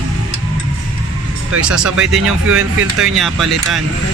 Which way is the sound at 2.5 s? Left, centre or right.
Right.